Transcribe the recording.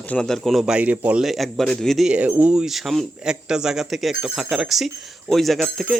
টানাদার কোনো বাইরে পড়লে একবারে ধুয়ে দিই। ওই একটা জায়গা থেকে একটা ফাঁকা রাখছি, ওই জায়গার থেকে।